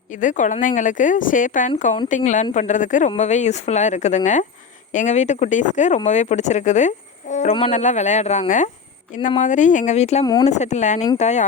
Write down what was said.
இது குழந்தைங்களுக்கு shape and counting learn பண்ணுறதுக்கு ரொம்பவே யூஸ்ஃபுல்லாக இருக்குதுங்க. எங்கள் வீட்டு குட்டீஸ்க்கு ரொம்பவே பிடிச்சிருக்குது. ரொம்ப நல்லா விளையாடுறாங்க. இந்த மாதிரி எங்கள் வீட்டில் 3 செட் லேர்னிங் டாய்.